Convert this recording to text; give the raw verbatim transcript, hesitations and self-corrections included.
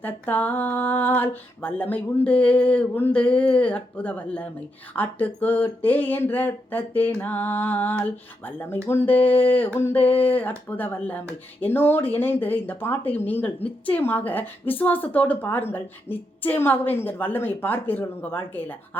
ரத்தத்தால் வல்லமை உண்டு உண்டு அற்புத வல்லமை, ஆட்டுக்குட்டி என் ரத்தத்தினால் வல்லமை உண்டு உண்டு அற்புத வல்லமை. என்னோடு இணைந்து இந்த பாட்டையும் நீங்கள் நிச்சயமாக விசுவாசத்தோடு பாருங்கள். நிச்சயமாகவே நீங்கள் வல்லமையை பார்ப்பீர்கள் உங்கள் வாழ்க்கையில்.